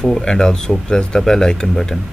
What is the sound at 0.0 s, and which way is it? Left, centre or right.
Speech, centre.